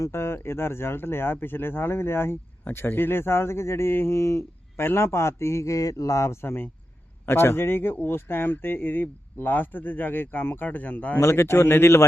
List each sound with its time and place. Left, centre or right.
0.0 s speech: left
11.2 s speech: left